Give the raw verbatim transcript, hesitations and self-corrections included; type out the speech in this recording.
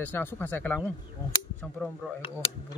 Sna su khasa kalang song prom bro o.